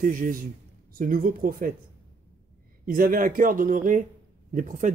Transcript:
Jésus, ce nouveau prophète. Ils avaient à cœur d'honorer les prophètes.